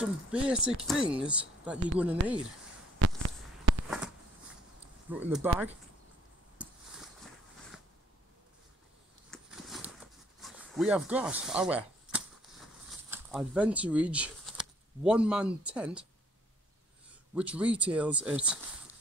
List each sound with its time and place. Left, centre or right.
0.0 s speech: centre
3.7 s a sound: right
5.1 s speech: centre
9.3 s a sound: centre
13.1 s speech: centre
17.4 s speech: centre